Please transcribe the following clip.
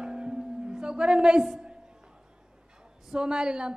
Soo garan maysid Somaliland.